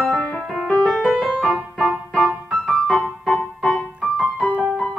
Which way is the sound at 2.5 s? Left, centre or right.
Centre.